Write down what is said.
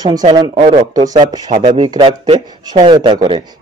সঞ্চালন ও রক্তচাপ স্বাভাবিক রাখতে সহায়তা করে।